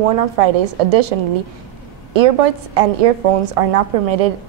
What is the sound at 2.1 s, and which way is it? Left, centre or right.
A woman's voice, right.